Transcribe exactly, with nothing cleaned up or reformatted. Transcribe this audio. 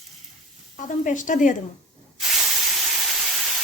বাদাম পেস্টটা দিয়ে দেবো।